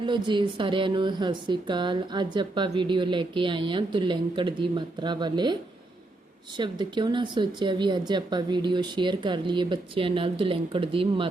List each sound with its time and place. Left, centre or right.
0.0 s speech: centre
6.6 s speech: centre